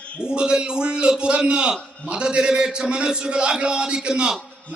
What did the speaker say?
കൂടുതൽ ഉള്ളു തുറന്ന് മതനിരപേക്ഷ മനസ്സുകൾ ആഹ്ലാദിക്കുന്ന.